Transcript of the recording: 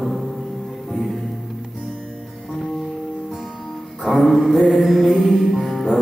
You. Come with me.